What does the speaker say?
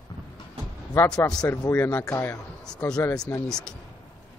Wacław serwuje na Kaja, Zgorzelec na niski.